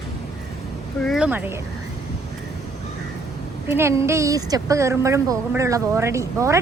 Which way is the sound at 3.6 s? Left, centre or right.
Centre.